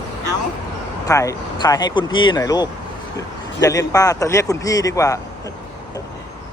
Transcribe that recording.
เอา ถ่ายให้คุณพี่หน่อยลูก อย่าเรียกป้าแต่เรียกคุณพี่ดีกว่า